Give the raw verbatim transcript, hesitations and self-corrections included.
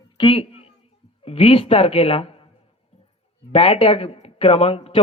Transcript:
की वीस तारखेला बॅट या क्रमांक.